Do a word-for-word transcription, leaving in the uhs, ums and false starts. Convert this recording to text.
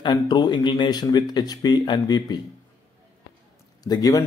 And true inclination with H P and V P. The given